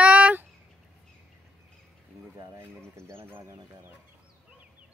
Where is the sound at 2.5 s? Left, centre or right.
Right.